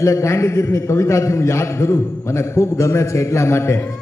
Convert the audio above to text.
એટલે ગાંડીગીરની કવિતાથી હું યાદ કરું, મને ખૂબ ગમે છે એટલા માટે.